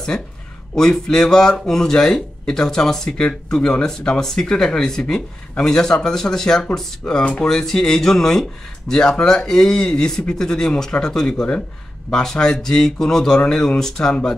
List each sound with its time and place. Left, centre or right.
0.1 s speech: left
0.7 s speech: centre